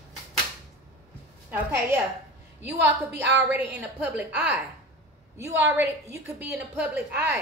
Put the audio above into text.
Okay, yeah. You all could be already in the public eye. You could be in the public eye.